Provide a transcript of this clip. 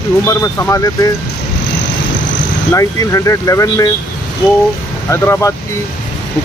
उम्र में संभाले थे। 1911 में वो हैदराबाद की।